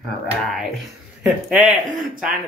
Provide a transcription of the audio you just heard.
All right. Time to